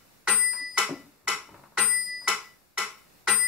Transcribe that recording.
(no speech)